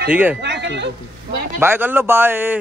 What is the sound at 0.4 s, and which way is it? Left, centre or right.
Speech, right.